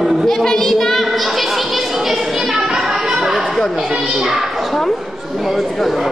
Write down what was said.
Ewelina, idziesz, idziesz, idziesz, nie ma, dawaj, dawaj. Małe dźgania, żeby były. Słucham? Żeby małe dźgania.